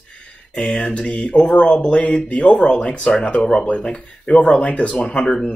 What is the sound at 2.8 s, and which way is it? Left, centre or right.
Speech, left.